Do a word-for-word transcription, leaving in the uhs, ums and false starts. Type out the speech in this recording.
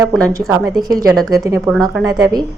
पुलांची कामे देखील जलद गतीने पूर्ण करण्यात यावी.